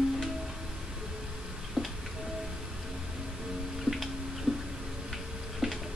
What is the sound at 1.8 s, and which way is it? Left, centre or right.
Music, centre.